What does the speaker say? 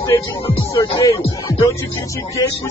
Ter vindo do sorteio. Eu te critiquei por